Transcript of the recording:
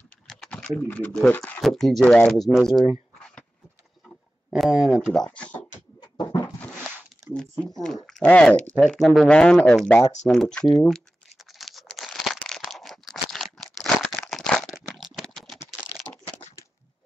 That'd be a good day. Put PJ out of his misery. And empty box. Go super. All right, pack number 1 of box number 2.